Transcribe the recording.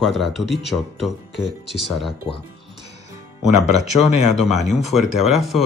Quadrato 18 che ci sarà qua. Un abbraccione, a domani, un fuerte abrazo.